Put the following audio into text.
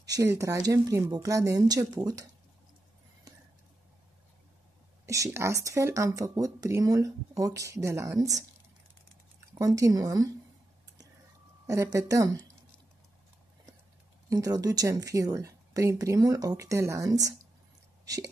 Și îl tragem prin bucla de început. Și astfel am făcut primul ochi de lanț. Continuăm, repetăm, introducem firul prin primul ochi de lanț și